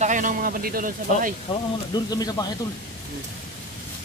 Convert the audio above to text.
Kayo ng mga bandido doon sa bahay. Hawakan mo na. Doon kami sa bahay, tol.